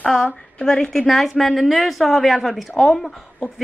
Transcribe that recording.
Ja, det var riktigt nice. Men nu så har vi i alla fall bytt om och